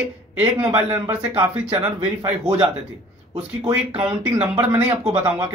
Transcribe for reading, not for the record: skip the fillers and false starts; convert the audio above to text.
एक mobile number से काफी चैनल वेरीफाई हो जाते थे, उसकी कोई काउंटिंग नंबर मैं नहीं आपको बताऊंगा।